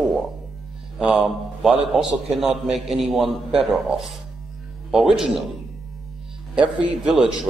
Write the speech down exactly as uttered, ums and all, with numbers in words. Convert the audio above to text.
Poor, um, while it also cannot make anyone better off. Originally, every village